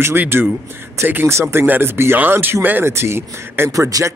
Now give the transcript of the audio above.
Usually do, taking something that is beyond humanity and projecting.